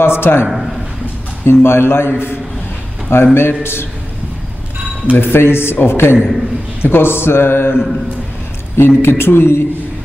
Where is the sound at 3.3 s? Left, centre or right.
Left.